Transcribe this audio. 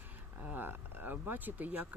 Бачите, як